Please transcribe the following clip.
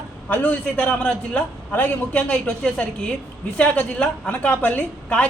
అల్లూరి సీతారామరాజు జిల్లా, అలాగే ముఖ్యంగా ఇటు వచ్చేసరికి విశాఖ జిల్లా, అనకాపల్లి,